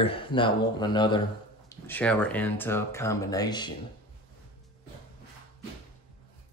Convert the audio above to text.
Not wanting another shower and tub combination.